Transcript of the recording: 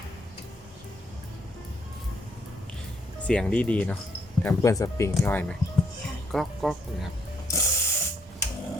เสียงดีๆเนาะ Temple Spring ย่อยไหม ก๊อกก๊อกนะครับ